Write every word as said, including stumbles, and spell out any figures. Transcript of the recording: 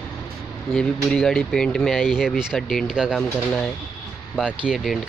ये भी पूरी गाड़ी पेंट में आई है, अभी इसका डेंट का काम करना है, बाकी है डेंट।